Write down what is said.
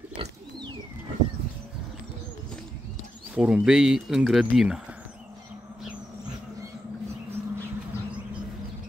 Porumbeii în grădină.